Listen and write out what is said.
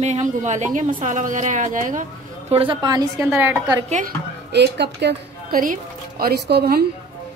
में हम घुमा लेंगे, मसाला वगैरह आ जाएगा। थोड़ा सा पानी इसके अंदर ऐड करके 1 कप के करीब, और इसको अब हम